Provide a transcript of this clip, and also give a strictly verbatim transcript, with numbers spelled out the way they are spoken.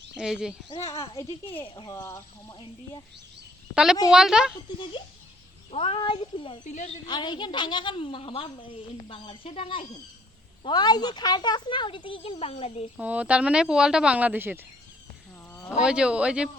এই যে। না, এটা কি ইন্ডিয়া? তাহলে পোয়ালটা ওই যে পিলার। আর এইখান ডাঙ্গা খান আমার বাংলাদেশের ডাঙ্গা এখান। ওই যে খালটা আছে না, ওইটা থেকে কিন্তু বাংলাদেশ। ও, তার মানে পোয়ালটা বাংলাদেশের। ওই যে ওই যে।